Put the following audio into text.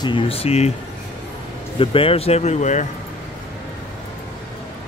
You see the bears everywhere.